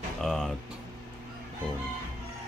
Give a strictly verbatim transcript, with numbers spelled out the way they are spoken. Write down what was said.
At oh,